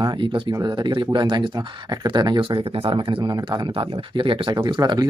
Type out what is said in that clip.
E plus P में बदल जाता है, ठीक है। तो ये पूरा एंजाइम जिस तरह एक्ट करता है ना, ये उसका क्या कहते हैं सारा मैकेनिज्म उन्होंने बता दिया है, ठीक है। तो एक्टिव साइट हो गई। उसके बाद अगली।